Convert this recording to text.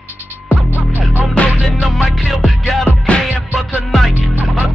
I'm loading up my clip, got a plan for tonight.